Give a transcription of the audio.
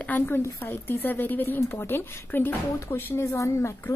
And 25, these are very, very important. 24th question is on macro.